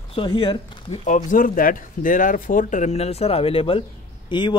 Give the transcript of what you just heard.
So here we observe that there are four terminals are available, E1.